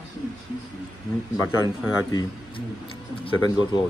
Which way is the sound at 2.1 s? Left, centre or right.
Centre.